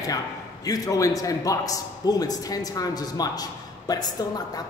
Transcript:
Account. You throw in 10 bucks, boom, it's 10 times as much, but it's still not that